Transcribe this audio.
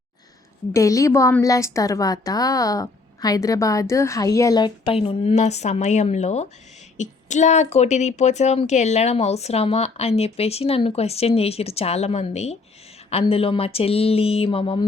Delhi bomb blast తర్వాత Hyderabad high alert పైన ఉన్న సమయంలో ఇట్లా కోటి దీపోత్సవంకి వెళ్ళడం అవసరమా అని చెప్పేసి నన్ను క్వశ్చన్ చేసిర్రు చాలామంది. అందులో మా చెల్లి, మా మమ్మీ.